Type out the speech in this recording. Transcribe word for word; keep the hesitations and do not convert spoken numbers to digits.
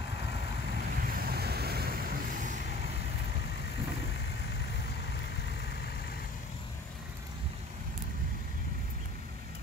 (no speech)